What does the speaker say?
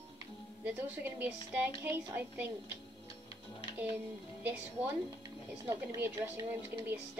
There's also going to be a staircase, I think, in this one. It's not going to be a dressing room, it's going to be a